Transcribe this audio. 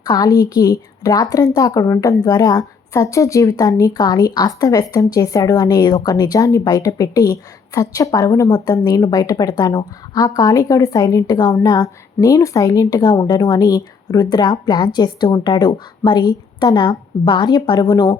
కాళీకి రాత్రంతా అక్కడ ఉండటం ద్వారా సత్య జీవితాన్ని కాళీ అస్తవ్యస్తం చేశాడు అనే ఒక నిజాన్ని బయటపెట్టి సత్య పరువును మొత్తం నేను బయట పెడతాను. ఆ కాళీగాడు సైలెంట్గా ఉన్నా నేను సైలెంట్గా ఉండను అని రుద్ర ప్లాన్ చేస్తూ ఉంటాడు. మరి తన భార్య పరువును.